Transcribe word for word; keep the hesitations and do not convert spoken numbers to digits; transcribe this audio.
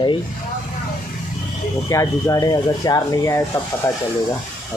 वो क्या जुगाड़ है, अगर चार नहीं आए तब पता चलेगा।